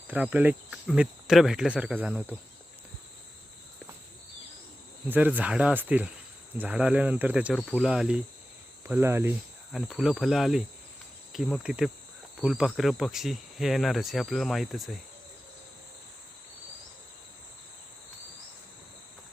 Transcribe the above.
तर आपल्याला एक मित्र भेटल्यासारखा जाणवतो. जर झाडं असतील, झाडं आल्यानंतर त्याच्यावर फुलं आली, फळं आली आणि फुलं फळं आली की मग तिथे फुलपाखरं, पक्षी हे येणारच, हे आपल्याला माहीतच आहे.